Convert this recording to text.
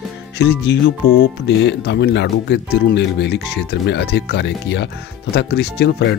Shri जीयू pope ने तमिलनाडु के तिरुनेलवेली क्षेत्र में अधिक कार्य किया तथा क्रिश्चियन।